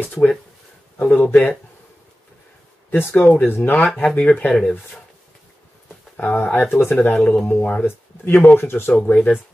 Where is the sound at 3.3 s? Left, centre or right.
Left.